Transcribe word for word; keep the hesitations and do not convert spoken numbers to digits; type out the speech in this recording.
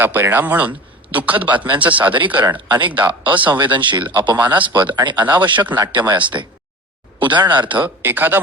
परिणाम म्हणून दुःखद बातम्यांचं सादरीकरण अनेकदा असंवेदनशील, अपमानास्पद आणि अनावश्यक नाट्यमय असते. उदाहरणार्थ, एखादा.